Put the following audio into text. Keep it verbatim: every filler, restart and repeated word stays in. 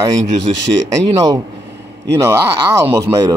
Dangerous as shit. And you know, you know, I, I almost made a